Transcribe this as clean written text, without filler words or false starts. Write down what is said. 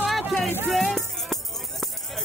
I can't play.